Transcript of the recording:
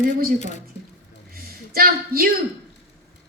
해보실 것 같아요. 자, you.